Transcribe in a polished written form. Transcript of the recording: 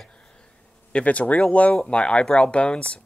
If it's real low, my eyebrow bones